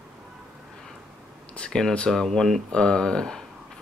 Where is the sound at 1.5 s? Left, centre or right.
Left.